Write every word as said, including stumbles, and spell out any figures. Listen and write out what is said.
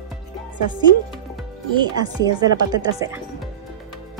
Es así y así es de la parte trasera.